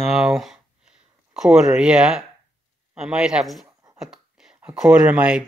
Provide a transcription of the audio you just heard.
No. Quarter, yeah. I might have a quarter in my